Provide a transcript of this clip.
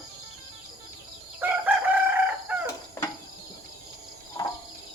(no speech)